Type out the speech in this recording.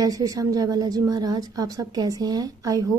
जय श्री श्याम, जय बालाजी महाराज। आप सब कैसे हैं? I hope.